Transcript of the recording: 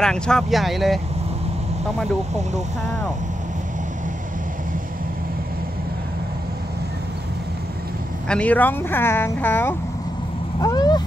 รั่งชอบใหญ่เลย ต้องมาดูคงดูข้าว อันนี้ร่องทางเขา